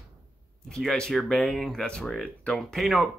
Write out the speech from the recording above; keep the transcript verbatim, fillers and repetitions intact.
If you guys hear banging, that's where it, don't pay no,